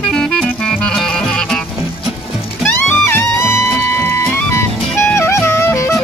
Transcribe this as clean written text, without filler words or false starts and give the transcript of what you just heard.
(no speech)